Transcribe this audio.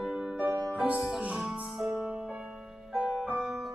Просто жить.